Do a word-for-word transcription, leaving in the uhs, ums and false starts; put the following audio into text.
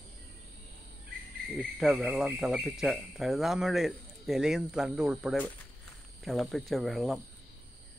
ഇട്ട വെള്ളം തിളപ്പിച്ച, തഴുതാമയുടെ ഇലയും തണ്ടും ഉൾപ്പെടെ തിളപ്പിച്ച വെള്ളം.